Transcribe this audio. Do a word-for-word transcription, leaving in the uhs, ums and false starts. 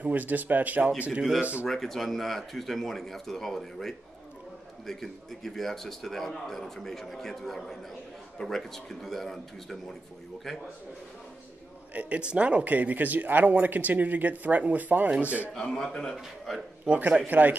Who was dispatched out to do You can do that this? through records on uh, Tuesday morning after the holiday, all right? They can they give you access to that, that information. I can't do that right now, but records can do that on Tuesday morning for you, okay? It's not okay because you, I don't want to continue to get threatened with fines. Okay, I'm not gonna, I. Well, could I, could I